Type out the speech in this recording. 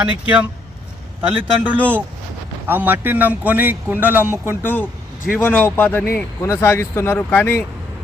మాణిక్యం తల్లిదండ్రులు ఆ మట్టిని నమ్ముకొని కుండలు అమ్ముకుంటూ జీవనోపాధిని కొనసాగిస్తున్నారు. కానీ